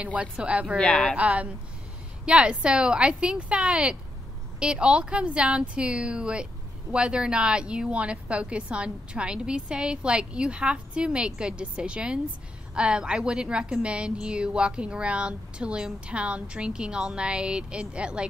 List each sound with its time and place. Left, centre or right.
0.0 s a woman's voice: right
0.7 s speech: centre
1.1 s a woman's voice: right